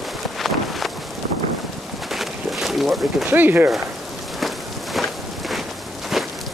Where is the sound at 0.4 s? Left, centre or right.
Centre.